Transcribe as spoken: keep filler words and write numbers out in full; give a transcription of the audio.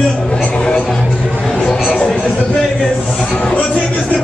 Take this to Vegas. We'll take this to